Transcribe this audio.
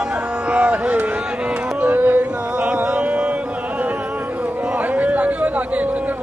Waheguru.